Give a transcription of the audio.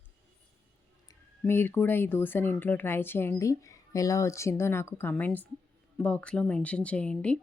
మీరు కూడా ఈ దోశని ఇంట్లో ట్రై చేయండి. ఎలా వచ్చిందో నాకు కమెంట్స్ బాక్స్లో మెన్షన్ చేయండి.